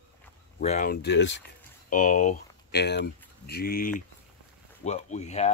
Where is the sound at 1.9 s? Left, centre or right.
Left.